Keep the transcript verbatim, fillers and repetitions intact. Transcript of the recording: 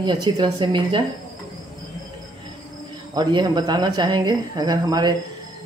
ये अच्छी तरह से मिल जाए। और ये हम बताना चाहेंगे, अगर हमारे।